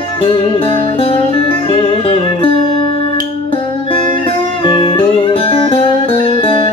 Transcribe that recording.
(no speech)